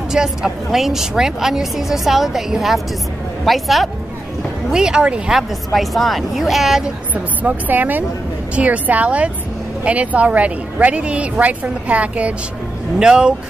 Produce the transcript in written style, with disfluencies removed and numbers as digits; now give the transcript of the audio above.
Just a plain shrimp on your Caesar salad that you have to spice up. We already have the spice on. You add some smoked salmon to your salads, and it's already ready to eat right from the package. No